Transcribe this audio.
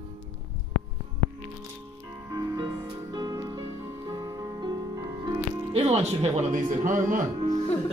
Everyone should have one of these at home, huh?